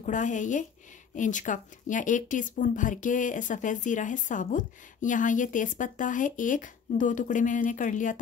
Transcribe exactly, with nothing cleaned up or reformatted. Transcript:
टुकड़ा है ये इंच का। यहाँ एक टीस्पून भर के सफ़ेद ज़ीरा है साबुत। यहाँ ये तेज़पत्ता है एक, दो टुकड़े में मैंने कर लिया था।